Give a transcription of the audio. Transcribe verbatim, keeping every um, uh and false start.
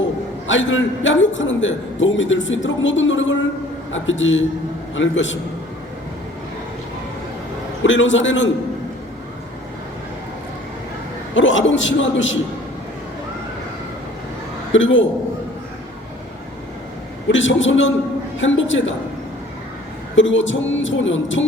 아이들 양육하는데 도움이 될 수 있도록 모든 노력을 아끼지 않을 것입니다. 우리 논산에는 바로 아동 친화도시, 그리고 우리 청소년 행복재단, 그리고 청소년 청